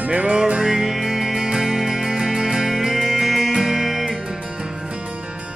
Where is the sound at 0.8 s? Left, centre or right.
Centre.